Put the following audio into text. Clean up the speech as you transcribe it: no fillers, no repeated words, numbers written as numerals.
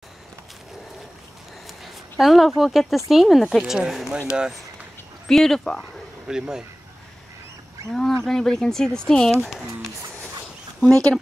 I don't know if we'll get the steam in the picture. Yeah, you might not. Beautiful. But you might. I don't know if anybody can see the steam. We're making a